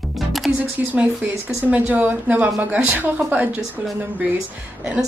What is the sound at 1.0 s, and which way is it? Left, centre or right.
A woman's voice, right.